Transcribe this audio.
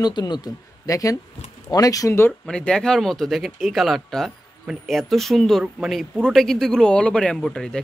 নতুন নতুন দেখেন অনেক সুন্দর, মানে দেখার মতো। দেখেন এই কালারটা মানে এত সুন্দর, মানে পুরোটা কিন্তু এগুলো all over embroidery.